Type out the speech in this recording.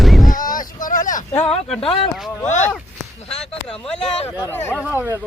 આ શું કરો લ્યા? એ હા કંટાળ. હા, કોક રમો લ્યા. રમો છો હવે તો.